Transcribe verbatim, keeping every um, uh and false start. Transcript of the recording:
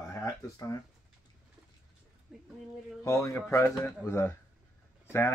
Hat this time. We, we literally Holding a present with a Santa.